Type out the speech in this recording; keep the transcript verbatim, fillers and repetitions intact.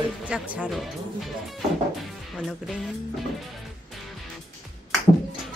살짝 자로 모노그램.